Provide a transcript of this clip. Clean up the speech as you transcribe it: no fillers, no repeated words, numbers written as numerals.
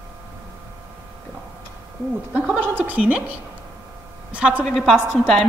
Genau. Gut, dann kommen wir schon zur Klinik. Es hat sogar gepasst vom Timing.